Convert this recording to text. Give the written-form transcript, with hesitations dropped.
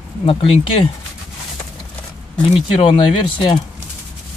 На клинке. Лимитированная версия.